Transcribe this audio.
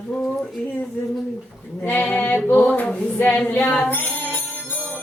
Небо і земля. Небо і земля, небо.